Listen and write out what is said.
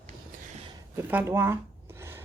Wypadła.